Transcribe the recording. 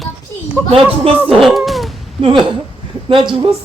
나 피 2. 나 죽었어. 누가 나 죽었어.